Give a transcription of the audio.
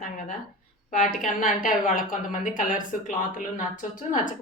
కదా, వాటికన్నా అంటే అవి వాళ్ళకి కొంతమంది కలర్స్ క్లాత్లు నచ్చొచ్చు, నచ్చక.